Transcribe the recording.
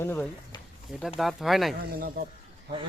ভাই। এটা দাঁত হয় নাই? না, দাঁত।